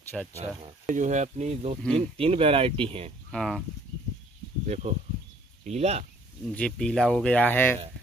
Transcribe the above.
अच्छा। हाँ। जो है अपनी दो तीन वैरायटी हैं। हाँ। देखो पीला, जी पीला हो गया है।